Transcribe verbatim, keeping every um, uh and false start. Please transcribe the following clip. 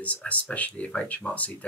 Especially if H M R C